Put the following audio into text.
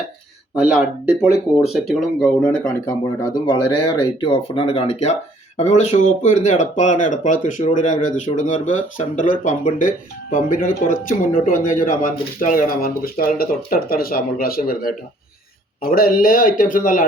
നല്ല അടിപൊളി കോഡ് സെറ്റുകളും ഗൗണാണ് കാണിക്കാൻ പോകുന്നത്. അതും വളരെ റേറ്റ് ഓഫറിനാണ് കാണിക്കുക. അപ്പോൾ നമ്മുടെ ഷോപ്പ് വരുന്നത് എടപ്പാളാണ്. എടപ്പാൾ തൃശ്ശൂർ റോഡിലാണ് വരുന്നത്. തൃശ്ശൂർ എന്ന് പറയുമ്പോൾ സെൻട്രൽ ഒരു പമ്പുണ്ട്. പമ്പിനോട് കുറച്ച് മുന്നോട്ട് വന്നു കഴിഞ്ഞാൽ ഒരു അമാൻ ബുക്ക് സ്റ്റാൾ കാണാം. അമാൻ ബുക്ക് സ്റ്റാളിന്റെ തൊട്ടടുത്താണ് ഷാമോൾ കളക്ഷൻ വരുന്നത് കേട്ടോ. അവിടെ എല്ലാ ഐറ്റംസും നല്ല.